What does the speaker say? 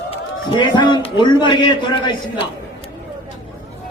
세상은 올바르게 돌아가 있습니다.